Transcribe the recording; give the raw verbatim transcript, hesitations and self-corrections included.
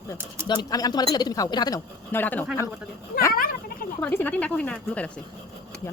দাও, আমি আমি আমি তোমার খুলে দিই, তুমি খাও। এটা হাতে নাও, নাও, এটা হাতে নাও। আমি- তোমার দিছি না তিনটা কহি না। লুকায় রাখছি।